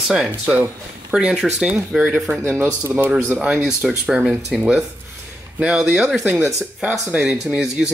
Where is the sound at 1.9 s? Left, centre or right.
Centre.